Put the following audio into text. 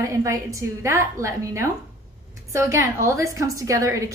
Invite to that, let me know. So again, all this comes together in a